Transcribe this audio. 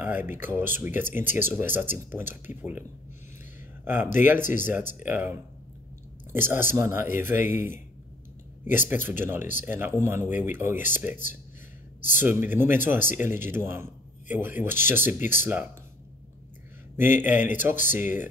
Eye bikɔs wi gɛt intrɛst ova a certain point of pipul dɛn. The reality is that Miss Asma na a very respectful journalist ɛn na uman we wi ɔl rɛspɛkt. So di moment we a si LAJ du am, it was just a big slap. Mi, ɛn i tɔk se